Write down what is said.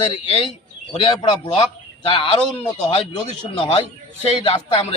এই হরিহরপাড়া ব্লক যা আরও উন্নত হয়, বিরোধী শূন্য হয়, সেই রাস্তা আমরা।